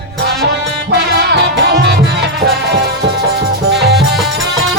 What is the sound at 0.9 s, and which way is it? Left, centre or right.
Music, right.